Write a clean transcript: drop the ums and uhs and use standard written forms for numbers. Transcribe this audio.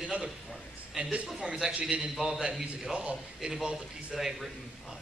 Another performance. And this performance actually didn't involve that music at all. It involved a piece that I had written.